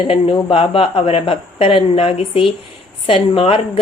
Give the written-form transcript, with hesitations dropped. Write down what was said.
ಜನರನ್ನು ಬಾಬಾ ಅವರ ಭಕ್ತರನ್ನಾಗಿಸಿ ಸನ್ಮಾರ್ಗ.